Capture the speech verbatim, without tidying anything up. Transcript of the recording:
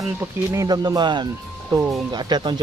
Begini teman-teman. Tuh nggak ada tonjolan.